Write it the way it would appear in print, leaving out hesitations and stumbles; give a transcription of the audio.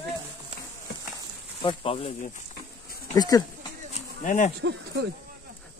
First pable ji. Still. Nai, nai.